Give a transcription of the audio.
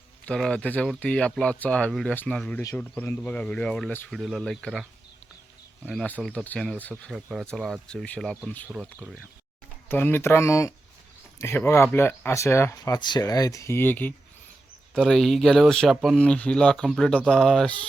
तर त्याच्यावरती आपला आजचा हा व्हिडिओ असणार. व्हिडिओ शेवटपर्यंत बघा. व्हिडिओ आवडल्यास व्हिडिओला लाईक करा आणि नसेल तर चॅनल सबस्क्राईब करा. चला, आजच्या विषयाला आपण सुरुवात करूया. तर मित्रांनो, हे बघा, आपल्या अशा पाच शेळ्या आहेत. ही एक ही. तर ही गेल्या वर्षी आपण हिला कंप्लीट आता.